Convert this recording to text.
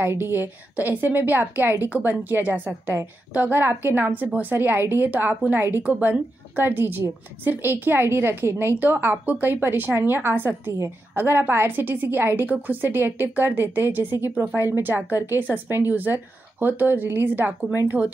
ID है, तो ऐसे में भी आपके आईडी को बंद किया जा सकता है। तो अगर आपके नाम से बहुत सारी आईडी है तो आप उन आईडी को बंद कर दीजिए, सिर्फ एक ही आईडी रखें, नहीं तो आपको कई परेशानियां आ सकती है। अगर आप IRCTC की आईडी को खुद से डीएक्टिव कर देते हैं, जैसे कि प्रोफाइल में जा कर के सस्पेंड यूज़र हो तो रिलीज डॉक्यूमेंट हो।